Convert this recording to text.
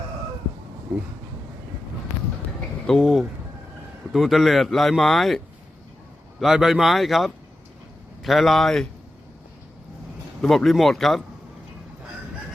ประตูตะเลดลายไม้ ลายใบไม้ครับ แคลาย ระบบรีโมทครับ